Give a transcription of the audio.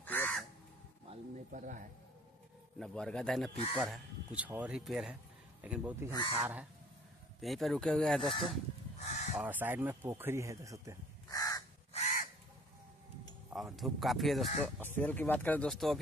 पेड़ है, मालूम नहीं पड़ रहा है, न बरगद है न पीपर है, कुछ और ही पेड़ है, लेकिन बहुत ही झंखार है। तो यहीं पर रुके हुए हैं दोस्तों। और साइड में पोखरी है, देख सकते हैं। और धूप काफ़ी है दोस्तों। और सेल की बात करें दोस्तों, अभी।